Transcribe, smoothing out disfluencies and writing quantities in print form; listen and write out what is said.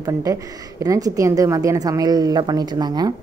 பண்ணிட்டு இருந்தேன். சித்தி வந்து மத்தியானம் சமையல் எல்லாம் பண்ணிட்டு இருந்தாங்க.